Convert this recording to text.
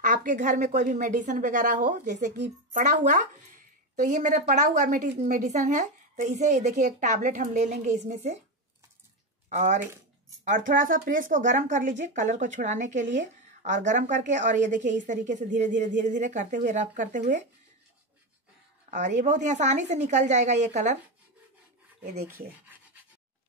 आपके घर में कोई भी मेडिसिन वगैरह हो, जैसे कि पड़ा हुआ, तो ये मेरा पड़ा हुआ मेडिसिन है, तो इसे देखिए एक टैबलेट हम ले लेंगे इसमें से, और थोड़ा सा प्रेस को गर्म कर लीजिए कलर को छुड़ाने के लिए, और गर्म करके और ये देखिए इस तरीके से धीरे धीरे धीरे धीरे करते हुए रब करते हुए, और ये बहुत ही आसानी से निकल जाएगा ये कलर। ये देखिए।